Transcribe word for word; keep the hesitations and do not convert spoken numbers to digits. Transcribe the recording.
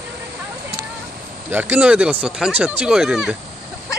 야, 끊어야 되겠어. 단체 찍어야 되는데.